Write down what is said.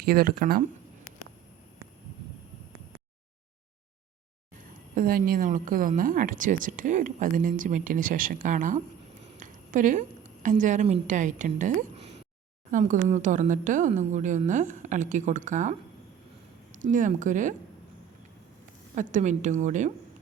ചെയ്തെടുക്കണം. ഇത് ഇനി നമുക്കിതൊന്ന് അടച്ച് വെച്ചിട്ട് ഒരു 15 മിനിറ്റിന് ശേഷം കാണാം. ഇപ്പോൾ ഒരു 5-6 മിനിറ്റ് ആയിട്ടുണ്ട്. നമുക്കിതൊന്ന് തുറന്നിട്ട് ഒന്നും കൂടി ഒന്ന് ഇളക്കി കൊടുക്കാം. ഇനി നമുക്കൊരു 10 മിനിറ്റും കൂടി.